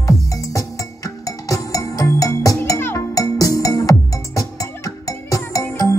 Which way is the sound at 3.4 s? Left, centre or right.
Left.